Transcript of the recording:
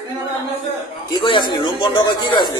কি কৰি আছিলি? ৰুম বন্ধ কৰি কি কৰি আছিলি?